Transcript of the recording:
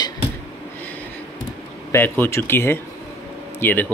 Pack हो चुकी है, ये देखो।